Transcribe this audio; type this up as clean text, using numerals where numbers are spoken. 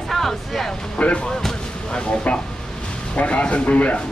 超好吃哎！来500，我打算几个啊？